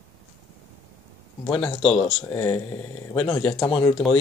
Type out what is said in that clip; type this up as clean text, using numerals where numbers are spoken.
Buenas a todos. Bueno, ya estamos en el último día.